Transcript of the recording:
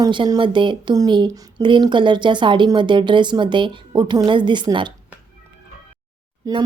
फंक्शनमध्ये तुम्ही ग्रीन कलरच्या साडीमध्ये, ड्रेसमध्ये उठूनच दिसणार.